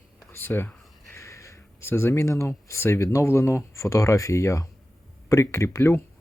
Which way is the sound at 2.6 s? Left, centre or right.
Left.